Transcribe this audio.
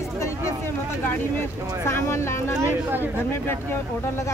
इस तरीके से मतलब गाड़ी में सामान लाना, मैं घर में बैठ के ऑर्डर लगा।